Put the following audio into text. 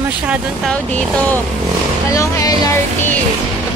Masyadong tao dito. Along LRT.